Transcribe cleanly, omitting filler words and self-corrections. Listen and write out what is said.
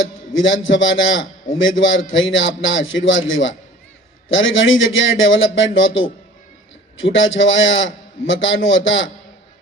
વિધાનસભાના ઉમેદવાર થઈને આપના આશીર્વાદ લેવા, ત્યારે ઘણી જગ્યાએ ડેવલપમેન્ટ નહોતું, છૂટાછવાયા મકાનો હતા.